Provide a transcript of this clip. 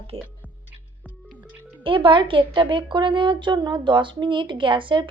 এবার কেকটা বেক করে নেওয়ার জন্য 10 মিনিট গ্যাসের